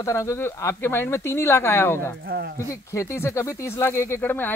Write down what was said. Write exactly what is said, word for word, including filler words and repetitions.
बता रहा हूँ क्योंकि आपके माइंड में तीन ही लाख आया होगा, क्योंकि खेती से कभी तीस लाख एक एकड़ में आए।